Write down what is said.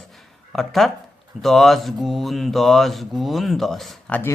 অর্থাৎ 10 গুণ 10 গুণ 10। আর।